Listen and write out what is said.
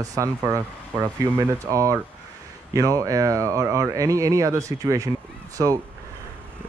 Sun for a few minutes, or you know, or any other situation. So.